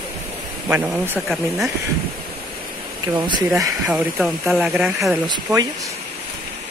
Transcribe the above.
Bueno, vamos a caminar, que vamos a ir ahorita donde está la granja de los pollos.